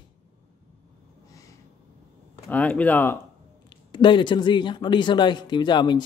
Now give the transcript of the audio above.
Đấy, bây giờ đây là chân di nhá, nó đi sang đây thì bây giờ mình.